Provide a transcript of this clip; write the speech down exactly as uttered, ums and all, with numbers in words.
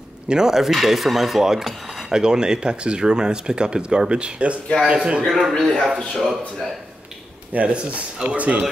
You know, every day for my vlog, I go into Apex's room and I just pick up his garbage. Yes, guys, yes, we're gonna really have to show up today. Yeah, this is I work team.